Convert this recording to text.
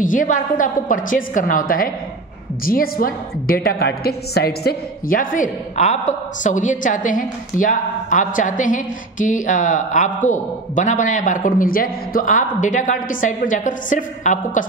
ये बारकोड आपको परचेज करना होता है GS1 data card के साइट से, या फिर आप सहूलियत चाहते हैं या आप चाहते हैं कि आपको बना बनाया बारकोड मिल जाए तो आप डेटा कार्ड की साइट पर जाकर सिर्फ आपको।